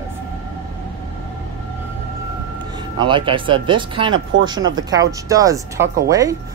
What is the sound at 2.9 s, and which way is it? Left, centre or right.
Speech, centre.